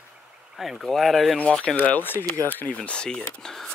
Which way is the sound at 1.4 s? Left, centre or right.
Left.